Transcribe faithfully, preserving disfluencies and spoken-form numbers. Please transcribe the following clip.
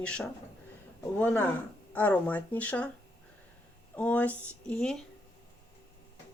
Вона ароматніша. Ось і.